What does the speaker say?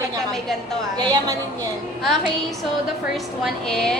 Pagka may ganito ah. Yayamanin yan. Okay, so the first one is